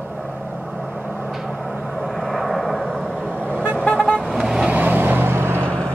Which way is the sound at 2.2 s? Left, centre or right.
Centre.